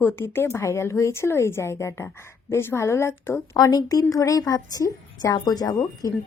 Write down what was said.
গতিতে ভাইরাল হয়েছিল এই জায়গাটা। বেশ ভালো লাগতো। অনেক দিন ধরেই ভাবছি যাব যাব, কিন্তু।